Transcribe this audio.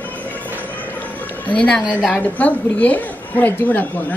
இனி நாங்கள் இந்த அடுப்பை இப்படியே குறைச்சி விட போகிறோம்.